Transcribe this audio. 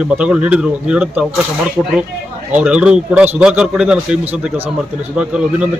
ಮತಗಳು ನೀಡಿದರು, ನೀಡಿದಂಥ ಅವಕಾಶ ಮಾಡಿಕೊಟ್ರು. ಅವರೆಲ್ಲರೂ ಕೂಡ ಸುಧಾಕರ್ ಕಡೆ ನಾನು ಕೈ ಮುಗಿಸಂತ ಕೆಲಸ ಮಾಡ್ತೀನಿ. ಸುಧಾಕರ್ ಅಭಿನಂದನೆ.